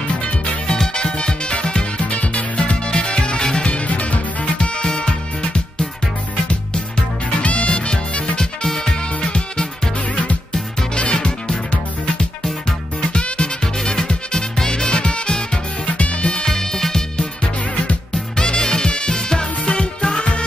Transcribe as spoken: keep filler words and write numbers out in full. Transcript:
It's dancing time.